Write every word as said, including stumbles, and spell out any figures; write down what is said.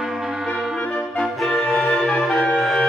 (no speech)